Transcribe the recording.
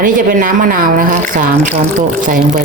อันนี้จะเป็นน้ำมะนาวนะคะ 3 ช้อนโต๊ะใส่ลงไป